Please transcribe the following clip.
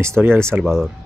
Historia de El Salvador.